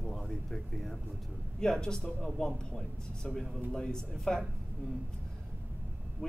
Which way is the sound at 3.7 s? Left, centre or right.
Centre.